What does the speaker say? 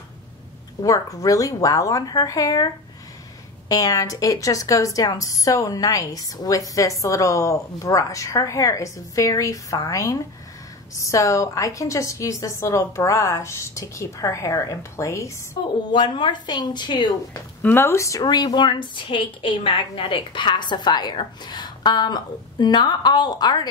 Work really well on her hair, and it just goes down so nice with this little brush. Her hair is very fine, so I can just use this little brush to keep her hair in place. One more thing too, most reborns take a magnetic pacifier. Not all artists